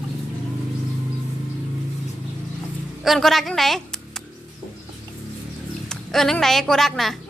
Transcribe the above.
เอิ้นโกดักจังได เอิ้นจังไดโกดักนะ